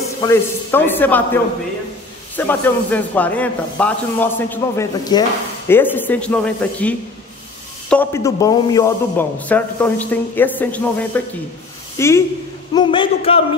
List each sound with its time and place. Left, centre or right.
0.2 s a man's voice: centre